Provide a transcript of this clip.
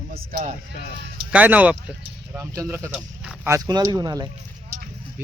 नमस्कार. काय नाव आपलं? रामचंद्र कदम. आज कुणाला घेऊन आलाय?